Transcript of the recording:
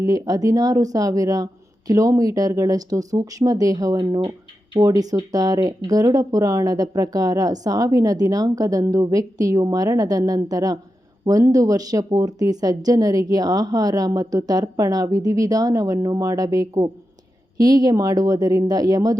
16,000 ಕಿಲೋಮೀಟರ್ಗಳಷ್ಟು ಸೂಕ್ಷ್ಮ ದೇಹವನ್ನು ಓಡಿಸುತ್ತಾರೆ. ಗರುಡ ಪುರಾಣದ ಪ್ರಕಾರ ಸಾವಿನ ದಿನಾಂಕದಂದು ವ್ಯಕ್ತಿಯು ಮರಣದ ನಂತರ ಒಂದು ವರ್ಷ ಪೂರ್ತಿ ಸಜ್ಜನರಿಗೆ ಆಹಾರ ಮತ್ತು ತರ್ಪಣ ವಿಧಿವಿಧಾನವನ್ನು ಮಾಡಬೇಕು. ಹೀಗೆ ಮಾಡುವುದರಿಂದ.